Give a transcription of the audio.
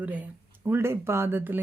உங்களுடைய பாதத்தில்.